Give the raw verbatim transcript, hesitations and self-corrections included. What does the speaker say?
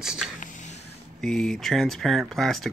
The transparent plastic.